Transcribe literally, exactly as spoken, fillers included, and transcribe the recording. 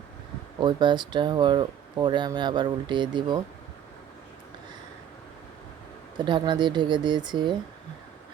ওই পাশটা হওয়ার পরে আমি আবার উল্টিয়ে দিব। তো ঢাকনা দিয়ে ঢেকে দিয়েছি।